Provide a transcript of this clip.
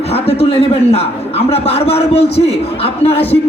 হাতে তুলে নেবেন না। আমরা বারবার বলছি, আপনারা।